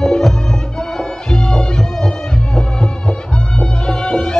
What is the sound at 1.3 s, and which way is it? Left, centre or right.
Music, centre.